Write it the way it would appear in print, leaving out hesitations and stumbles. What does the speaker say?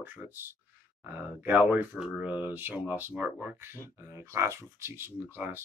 Portraits, gallery for showing off some artwork, classroom for teaching the class.